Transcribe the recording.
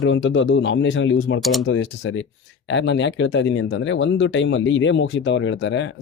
ಅದು ನಾಮಿನೇಷನಲ್ಲಿ ಯೂಸ್ ಮಾಡ್ಕೊಳ್ಳೋಂಥದ್ದು ಎಷ್ಟು ಸರಿ? ನಾನು ಯಾಕೆ ಹೇಳ್ತಾ ಇದ್ದೀನಿ ಅಂತಂದರೆ, ಒಂದು ಟೈಮಲ್ಲಿ ಇದೇ ಮೋಕ್ಷಿತ್ ಅವ್ರು ಹೇಳ್ತಾರೆ.